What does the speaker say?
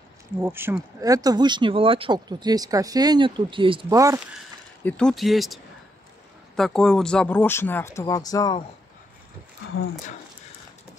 В общем, это Вышний Волочек. Тут есть кофейня, тут есть бар, и тут есть такой вот заброшенный автовокзал. Вот.